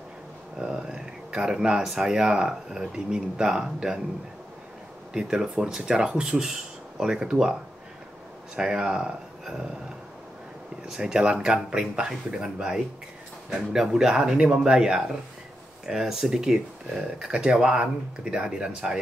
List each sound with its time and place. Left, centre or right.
0.6 s a sound: centre
1.9 s speech: centre
5.1 s speech: centre
8.5 s speech: centre
9.4 s a sound: centre
10.9 s speech: centre